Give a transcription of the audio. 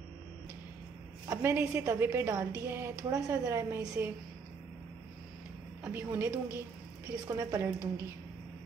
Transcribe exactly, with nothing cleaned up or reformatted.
अब मैंने इसे तवे पे डाल दिया है। थोड़ा सा ज़रा मैं इसे अभी होने दूँगी, फिर इसको मैं पलट दूँगी।